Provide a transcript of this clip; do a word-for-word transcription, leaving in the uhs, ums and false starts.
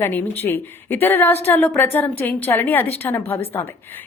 నియమించి ఇతర రాష్ట్రాల్లో ప్రచారం చేయించాలని అధిష్టానం భావిస్తోంది.